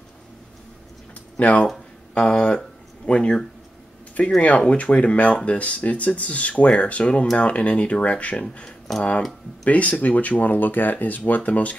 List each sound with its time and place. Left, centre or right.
1.4 s speech: left
2.1 s speech: centre